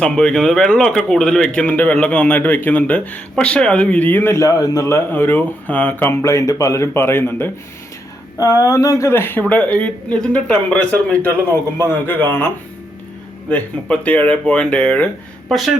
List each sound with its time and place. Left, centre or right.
0.0 s speech: centre
1.6 s speech: left
4.4 s speech: left
6.2 s speech: left
8.4 s speech: left
9.5 s speech: centre
11.9 s speech: left
13.5 s speech: centre
15.4 s a woman's voice: centre